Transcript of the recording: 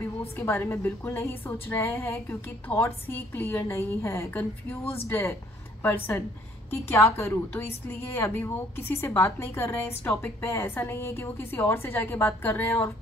वो उसके बारे में बिल्कुल नहीं सोच रहे हैं क्योंकि थॉट्स ही क्लियर नहीं है, कंफ्यूज्ड है पर्सन कि क्या करूं। तो इसलिए अभी वो किसी से बात नहीं कर रहे हैं इस टॉपिक पे। ऐसा नहीं है कि वो किसी और से जाके बात कर रहे हैं और